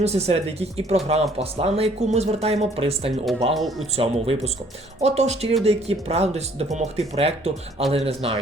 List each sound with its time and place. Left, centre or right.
0.0 s speech: right
3.5 s speech: centre
3.9 s speech: right